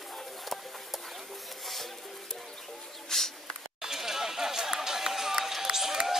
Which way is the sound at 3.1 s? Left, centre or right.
Centre.